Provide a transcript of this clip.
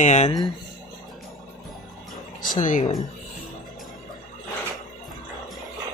Ayan. Saan na yun?